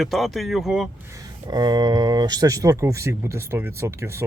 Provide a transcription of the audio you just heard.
Читати його. 64 у всіх буде 100%